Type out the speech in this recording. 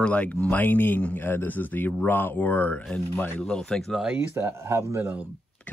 Like mining, this is the raw ore and my little things. Now, I used to have them in a